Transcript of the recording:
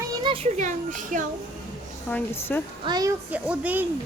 Yine şu gelmiş ya. Hangisi? Ay yok ya, o değil.